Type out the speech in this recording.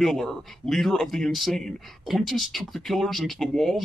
Killer, leader of the insane. Quintus took the killers into the walls.